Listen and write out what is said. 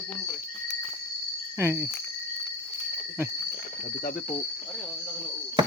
Ay. Tabi-tabi po.